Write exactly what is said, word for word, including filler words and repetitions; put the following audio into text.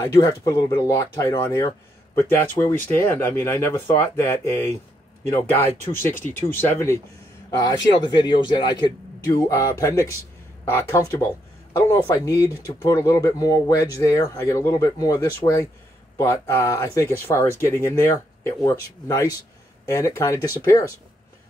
I do have to put a little bit of Loctite on here, but that's where we stand. I mean, I never thought that a, you know, guide two sixty, two seventy, uh, I've seen all the videos that I could do uh, appendix uh, comfortable. I don't know if I need to put a little bit more wedge there. I get a little bit more this way, but uh, I think as far as getting in there, it works nice, and it kind of disappears.